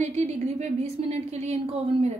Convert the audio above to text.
180 degree पे 20 minute के लिए इनको ओवन में रख।